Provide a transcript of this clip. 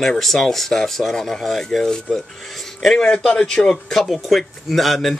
Ever sell stuff, so I don't know how that goes. But anyway, I thought I'd show a couple quick Nintendo.